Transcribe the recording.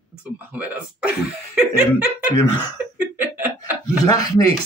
So machen wir das. Gut. Lach nicht.